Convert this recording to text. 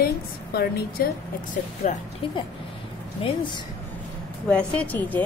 Furniture etcetera. ठीक है, means वैसे चीजें।